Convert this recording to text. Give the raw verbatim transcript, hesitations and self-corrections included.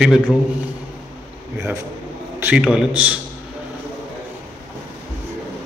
Three bedroom, you have three toilets.